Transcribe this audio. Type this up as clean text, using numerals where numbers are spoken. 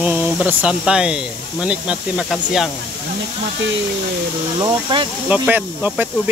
Bersantai, menikmati makan siang. Menikmati lopet ubi. Lopet ubi.